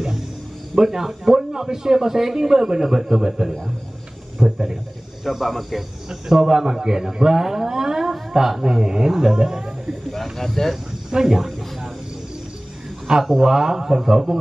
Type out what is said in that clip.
Bânnya', bânnya' pèssè pas èdhing bâbâna bâto-bâto ya. Bâto ya. Coba mangkèn. Coba mangkèn. Bah, ta' mènta, dah. Bânnya'. Aqua, sè sobung.